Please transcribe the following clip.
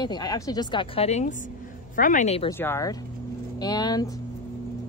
Anything. I actually just got cuttings from my neighbor's yard, and